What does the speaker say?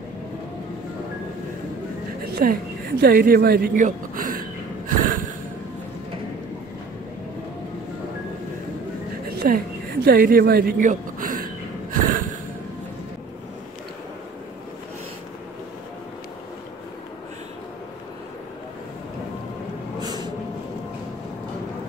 தைரியமா இருங்கோ. தைரியமா இருங்கோ.